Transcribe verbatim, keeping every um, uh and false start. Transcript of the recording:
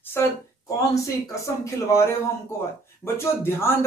Sir कौन सी कसम खिलवा रहे हो हमको आज? बच्चों ध्यान।